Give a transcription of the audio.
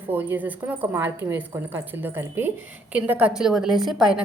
Fold చేసేసుకుని ఒక marking వేసుకోండి ఖర్చులతో కలిపి. కింద ఖర్చులు వదిలేసి పైన.